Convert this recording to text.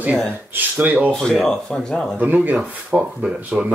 Straight off again. Straight off, exactly. They're not getting a fuck about it. So.